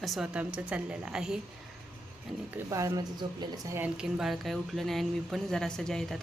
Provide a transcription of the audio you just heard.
असं आता आमचं चाललेलं आहे. आणि इकडे बाळ माझं झोपलेलंच आहे, आणखीन बाळ काय उठलं नाही. आणि मी पण जरासं जे आहे आता.